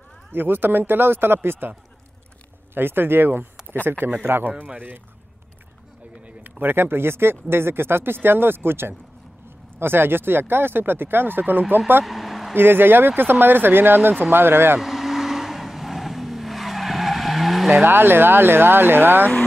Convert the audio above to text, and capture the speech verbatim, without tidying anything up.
Y justamente al lado está la pista. Ahí está el Diego, que es el que me trajo. Ya me mareé. Ahí viene, ahí viene. Por ejemplo, y es que desde que estás pisteando, escuchen. O sea, yo estoy acá, estoy platicando, estoy con un compa. Y desde allá veo que esta madre se viene dando en su madre, vean. Le da, le da, le da, le da.